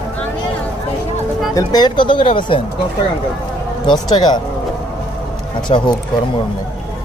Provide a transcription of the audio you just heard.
তেল প্যাকেট কত করে বেচেন? 10 টাকা আঙ্কেল। 10 টাকা? আচ্ছা হোক, গরম গরম।